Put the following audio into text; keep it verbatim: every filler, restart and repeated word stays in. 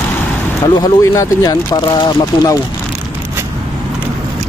Halu-haluin natin yan para matunaw.